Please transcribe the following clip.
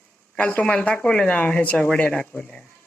काल तुम्हाला दाखवले ना, ह्याच्या वड्या दाखवल्या.